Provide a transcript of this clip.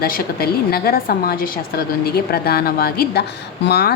ದಶಕದಲ್ಲಿ ನಗರ ಸಮಾಜಶಾಸ್ತ್ರದೊಂದಿಗೆ ಪ್ರಧಾನವಾಗಿದ್ದ.